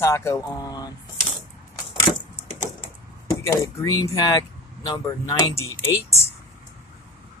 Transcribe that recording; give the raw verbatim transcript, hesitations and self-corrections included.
Taco on. We got a green pack number ninety-eight.